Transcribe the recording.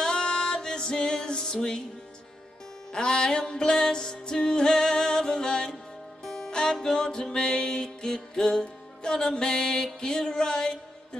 This is sweet. I am blessed to have a life. I'm going to make it good, gonna make it right.